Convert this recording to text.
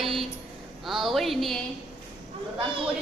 आई, वहिनी आहे. परत आमचे वडील.